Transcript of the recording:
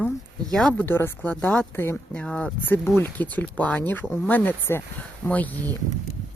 Я буду розкладати цибульки тюльпанів. У мене це мої.